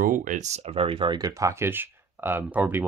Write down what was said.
It's a very, very good package. Probably